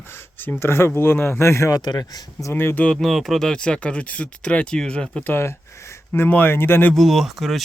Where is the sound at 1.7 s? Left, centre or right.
Left.